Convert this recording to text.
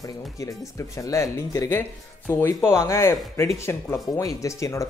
பண்ணிக்கோங்க. கீழே டிஸ்கிரிப்ஷனில் லிங்க் இருக்குது. ஸோ இப்போ வாங்க ப்ரெடிக்ஷனுக்குள்ளே போவோம். இது ஜஸ்ட் என்னோட